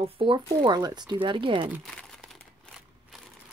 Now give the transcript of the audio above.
4, 4. Let's do that again.